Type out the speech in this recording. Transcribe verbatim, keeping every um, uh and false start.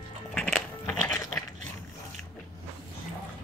(no speech)